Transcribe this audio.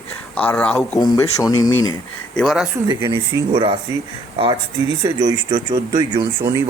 আর রাহু কুম্ভে, শনি মিনে। এবার আসুন দেখে নিই সিংহ রাশি। আজ 30শে জ্যৈষ্ঠ 14ই জুন শনিবার।